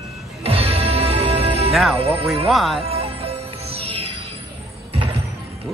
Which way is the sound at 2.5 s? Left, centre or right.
Centre.